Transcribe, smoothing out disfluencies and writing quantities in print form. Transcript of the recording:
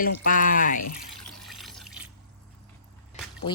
ลงไป ปุ๋ย